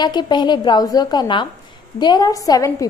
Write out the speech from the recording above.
के पहले ब्राउजर का नाम। There are 7 people.